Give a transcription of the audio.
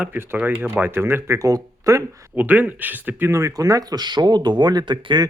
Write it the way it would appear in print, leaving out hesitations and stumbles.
1,5 ГБ. В них прикол тим, один шестипіновий конектор, що доволі таки.